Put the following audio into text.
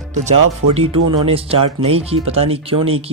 तो जावा 42 उन्होंने स्टार्ट नहीं की, पता नहीं क्यों नहीं की।